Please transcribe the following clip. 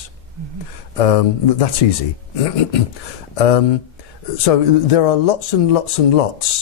That's easy. So there are lots and lots and lots.